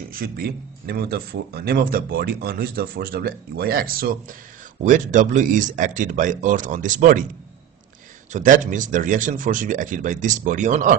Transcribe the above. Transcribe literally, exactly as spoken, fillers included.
Should be name of the uh, name of the body on which the force W Y acts. So weight W is acted by earth on this body. So that means the reaction force should be acted by this body on earth.